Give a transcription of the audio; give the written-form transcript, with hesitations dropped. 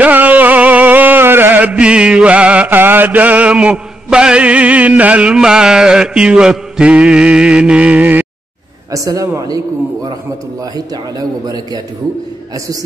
ربي وآدم بين الماء والطين. Asalaamaaleykum wa rahmatullahi taala wa barakaatuhu.